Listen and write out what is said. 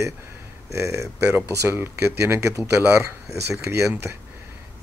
Pero pues el que tienen que tutelar es el cliente.